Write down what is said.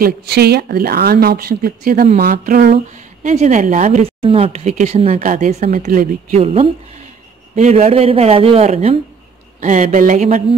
Click ചെയ്യുക. അതിൽ ആ ഓപ്ഷൻ ക്ലിക്ക് ചെയ്താൽ മാത്രമേ ഉള്ളൂ ഞാൻ ചെയ്ത എല്ലാ വീഡിയോസും നോട്ടിഫിക്കേഷൻ നിങ്ങൾക്ക് അതേ സമയത്ത് ലഭിക്കുകയുള്ളൂ. പിന്നെ ഒരുപാട് പേര് പരാതി പറഞ്ഞു, bell icon button.